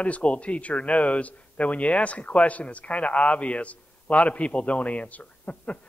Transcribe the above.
School teacher knows that when you ask a question that's kind of obvious, a lot of people don't answer.